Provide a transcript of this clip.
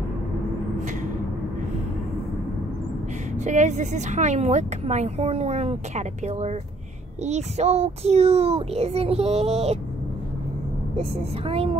So guys, this is Heimlich, my hornworm caterpillar. He's so cute, isn't he? This is Heimlich.